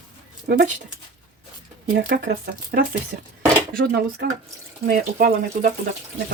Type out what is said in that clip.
Ви бачите? Яка краса. Раз і все. Жодна луска не упала не туди, куди не.